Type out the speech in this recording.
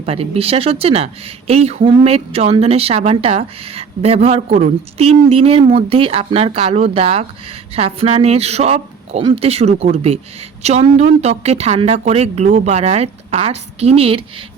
পারে। বিশ্বাস হচ্ছে না? এই হোমমেড চন্দনের সাবানটা ব্যবহার করুন, 3 দিনের মধ্যেই আপনার কালো দাগ, সাফরানের সব কমতে শুরু করবে। চন্দন ত্বককে ঠান্ডা করে গ্লো বাড়ায় আর স্কিনের।